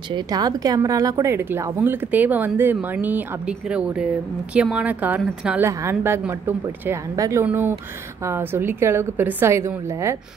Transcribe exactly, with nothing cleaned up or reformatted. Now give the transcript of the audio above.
Tape கேமராலாம் கூட எடுக்கல. அவங்களுக்கு தேவை வந்து மணி அப்படிங்கிற ஒரு முக்கியமான காரணத்தினால ஹேண்ட்பேக் மட்டும் போயிடுச்சு. ஹேண்ட்பேக்கில் ஒன்றும் சொல்லிக்கிற அளவுக்கு பெருசாக எதுவும் இல்லை.